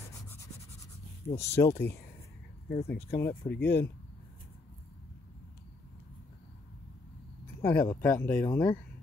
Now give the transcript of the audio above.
Real silty. Everything's coming up pretty good. Might have a patent date on there.